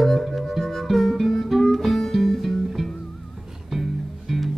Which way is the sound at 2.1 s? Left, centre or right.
Centre.